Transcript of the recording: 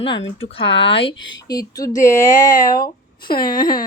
না, আমি একটু খাই, একটু দেও।